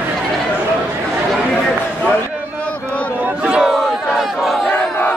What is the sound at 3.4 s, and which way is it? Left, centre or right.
Battle cry, centre.